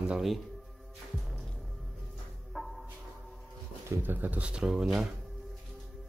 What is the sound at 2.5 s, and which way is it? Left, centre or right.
Music, centre.